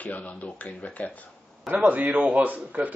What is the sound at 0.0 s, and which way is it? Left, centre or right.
Speech, left.